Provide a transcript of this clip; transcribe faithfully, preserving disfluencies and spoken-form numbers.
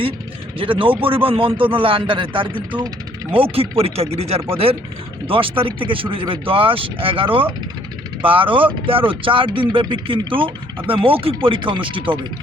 যেটা নৌপরিবহন মন্ত্রণালয়ের আন্ডারে, তার কিন্তু মৌখিক পরীক্ষা গিরিজার পদের দশ তারিখ থেকে শুরু হয়ে যাবে। দশ, এগারো, বারো, তেরো, চার দিন ব্যাপী কিন্তু আপনার মৌখিক পরীক্ষা অনুষ্ঠিত হবে।